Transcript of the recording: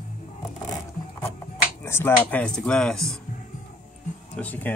Slide past the glass so she can't.